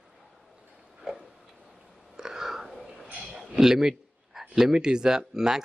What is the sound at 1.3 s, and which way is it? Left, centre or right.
Tick-tock, centre.